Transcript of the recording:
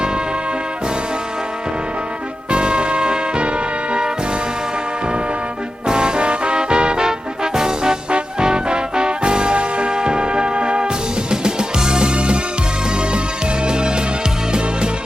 (no speech)